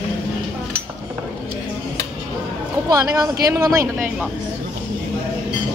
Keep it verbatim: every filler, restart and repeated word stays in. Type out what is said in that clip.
ここあれがゲームがないんだね、今。